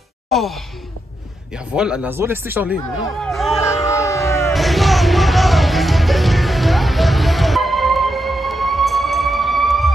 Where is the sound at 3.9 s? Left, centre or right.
Centre.